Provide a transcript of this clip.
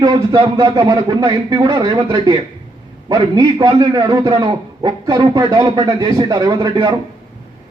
రోజు టర్మ్ దాకా మనకున్న ఎంపీ కూడా రేవంత్ రెడ్డి. మరి మీ కాలనీ నేను అడుగుతున్నాను, ఒక్క రూపాయి డెవలప్మెంట్ అని చేసిండా రేవంత్ రెడ్డి గారు?